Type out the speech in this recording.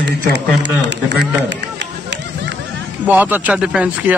चौकन्ना डिफेंडर, बहुत अच्छा डिफेंस किया।